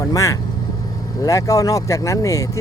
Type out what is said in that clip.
นมาก และก็นอกจากนั้นนี่ที่